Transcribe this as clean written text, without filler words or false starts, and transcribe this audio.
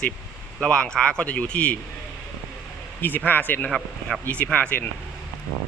10 ระหว่างขาก็จะอยู่ที่ 25 เซนนะครับนะครับ 25 เซน